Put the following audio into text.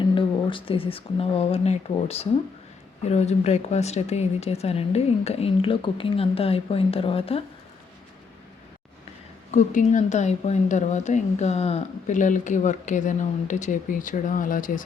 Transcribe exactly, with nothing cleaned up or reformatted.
And oats తీసేసుకున్న, over night oats. ఈరోజు breakfast అయితే ఇది చేశానండి. ఇంకా ఇంట్లో కుకింగ్ అంతా అయిపోయిన తర్వాత కుకింగ్ అంతా అయిపోయిన తర్వాత ఇంకా పిల్లలకి వర్క్ ఏదైనా ఉంటే చేపించడం అలా చేసాను.